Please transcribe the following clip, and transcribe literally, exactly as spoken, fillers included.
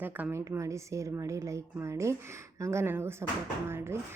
Comment ಮಾಡಿ, share ಮಾಡಿ, like ಮಾಡಿ, ಹಂಗೆ ನನಗೂ ಸಪೋರ್ಟ್ ಮಾಡಿರಿ.